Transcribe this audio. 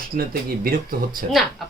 প্রশ্নতে কি বিরক্ত হচ্ছে? না।